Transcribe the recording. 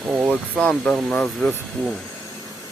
Олександр на зв'язку.